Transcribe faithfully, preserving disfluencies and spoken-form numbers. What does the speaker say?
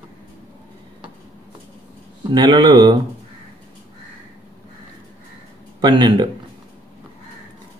నెలలు పన్నెండు.